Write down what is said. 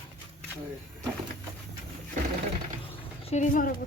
সিঁড়ি মারো।